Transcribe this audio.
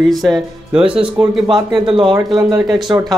है। Lowest score की बात करें तो लाहौर कलंदर का 118।